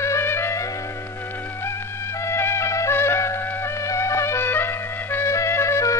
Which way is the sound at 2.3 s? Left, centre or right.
Left.